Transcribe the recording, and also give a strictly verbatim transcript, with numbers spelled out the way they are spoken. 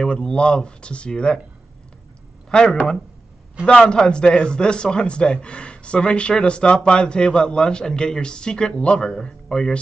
Would love to see you there. Hi everyone. Valentine's Day is this Wednesday, so make sure to stop by the table at lunch and get your secret lover or your